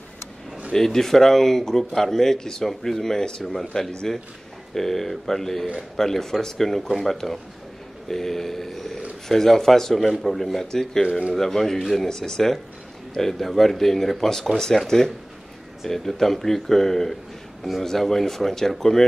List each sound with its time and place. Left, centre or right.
0.7 s speech: centre
11.1 s speech: right
11.3 s speech: centre